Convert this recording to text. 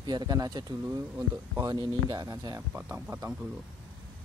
Biarkan aja dulu untuk pohon ini, nggak akan saya potong-potong dulu.